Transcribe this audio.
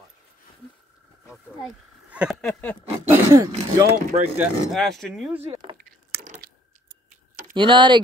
Don't break that. Ashton, use it. You're not a